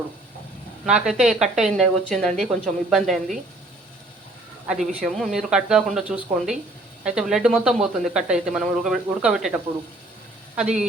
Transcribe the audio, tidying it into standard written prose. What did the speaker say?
నాకైతే కట్ అయింది వచ్చిందండి, కొంచెం ఇబ్బంది అయింది, అది విషయము. మీరు కట్ కాకుండా చూసుకోండి. అయితే బ్లడ్ మొత్తం పోతుంది కట్ అయితే మనం ఉడకబెట్టేటప్పుడు. అది.